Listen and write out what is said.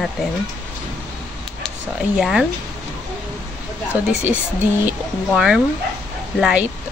Natin. So, ayan. So, this is the warm light.